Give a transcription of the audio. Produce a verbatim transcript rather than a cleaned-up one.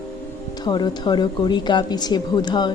থর থর করি কাঁপিছে ভূধর।